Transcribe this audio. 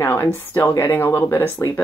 I'm still getting a little bit of sleep.